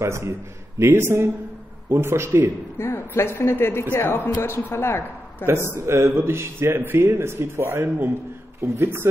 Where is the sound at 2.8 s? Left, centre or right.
Left.